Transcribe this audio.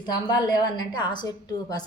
స్తంభాలు లేవనంటే ఆ చెట్టు.